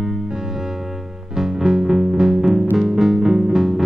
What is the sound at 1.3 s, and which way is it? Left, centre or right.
Music, centre.